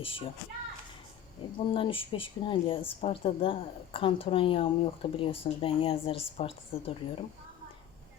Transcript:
Değişiyor. Bundan 3-5 gün önce Isparta'da kantoron yağımı yoktu biliyorsunuz. Ben yazları Isparta'da duruyorum.